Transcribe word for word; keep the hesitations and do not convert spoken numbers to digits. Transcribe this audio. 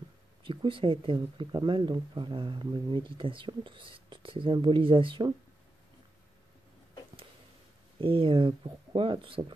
Du coup, ça a été repris pas mal donc par la méditation, toutes ces symbolisations. Et euh, pourquoi? Tout simplement.